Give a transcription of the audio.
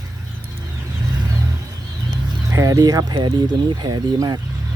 แผลดีครับ แผลดีตัวนี้แผลดีมาก